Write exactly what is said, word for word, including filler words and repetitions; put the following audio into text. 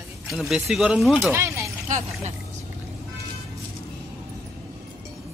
ମାନେ ବେଶୀ ଗରମ ନୁହଁ ତ? ନାଇଁ ନାଇଁ।